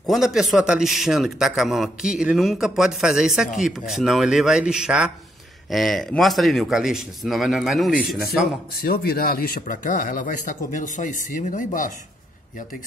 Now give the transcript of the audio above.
Quando a pessoa tá lixando, que tá com a mão aqui, ele nunca pode fazer isso aqui, porque senão ele vai lixar. Mostra ali, Nilka, a lixa, senão, mas não lixa, né? Se eu virar a lixa para cá, ela vai estar comendo só em cima e não embaixo. E ela tem que